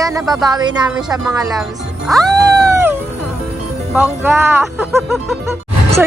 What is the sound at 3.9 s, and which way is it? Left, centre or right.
Speech, centre.